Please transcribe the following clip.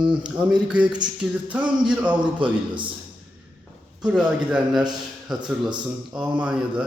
Amerika'ya küçük gelir, tam bir Avrupa villası. Prag'a gidenler hatırlasın. Almanya'da.